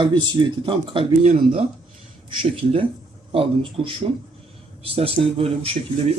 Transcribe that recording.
Kalbin silüeti tam kalbin yanında şu şekilde aldığımız kurşun. İsterseniz böyle bu şekilde bir